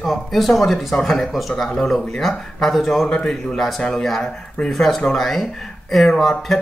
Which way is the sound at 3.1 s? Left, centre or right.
Centre.